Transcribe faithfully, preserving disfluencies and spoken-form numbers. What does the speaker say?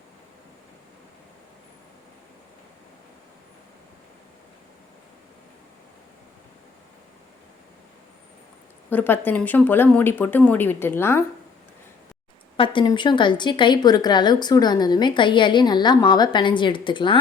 ஒரு பத்து நிமிஷம் போல் மூடி போட்டு மூடி விட்டுடலாம். பத்து நிமிஷம் கழித்து கை பொறுக்கிற அளவுக்கு சூடு வந்ததுமே கையாலேயே நல்லா மாவை பிணைஞ்சி எடுத்துக்கலாம்.